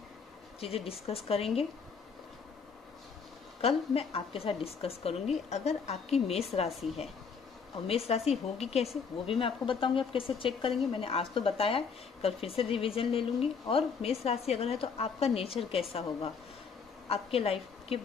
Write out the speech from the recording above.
चीज़ें डिस्कस करेंगे। कल मैं आपके साथ डिस्कस करूंगी अगर आपकी मेष राशि है, और मेष राशि होगी कैसे वो भी मैं आपको बताऊंगी, आप कैसे चेक करेंगे। मैंने आज तो बताया, कल फिर से रिवीजन ले लूंगी। और मेष राशि अगर है तो आपका नेचर कैसा होगा, आपके लाइफ के।